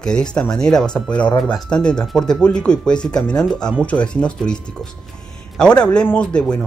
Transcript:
Que de esta manera vas a poder ahorrar bastante en transporte público y puedes ir caminando a muchos destinos turísticos. Ahora hablemos de Buenos